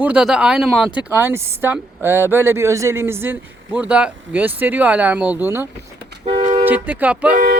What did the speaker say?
Burada da aynı mantık, aynı sistem. Böyle bir özelliğimizin burada gösteriyor alarm olduğunu. Kilitli kapı.